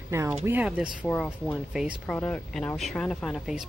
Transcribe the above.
Now, we have this 4 off 1 face product, and I was trying to find a face